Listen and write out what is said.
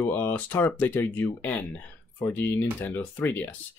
Star Updater UN for the Nintendo 3DS.